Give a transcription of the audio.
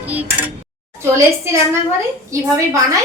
কি কি চলে এসেছি রান্নাঘরে, কিভাবে বানাই।